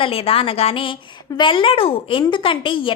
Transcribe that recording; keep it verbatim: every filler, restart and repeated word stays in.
లేదా అనగానే వెళ్ళడు, ఎందుకంటే.